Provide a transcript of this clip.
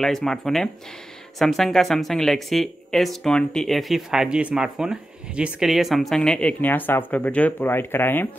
अगला स्मार्टफोन है सैमसंग का Samsung Galaxy S20 FE 5G smartphone, जिसके लिए सैमसंग ने एक नया सॉफ्टवेयर जो है प्रोवाइड कराए हैं।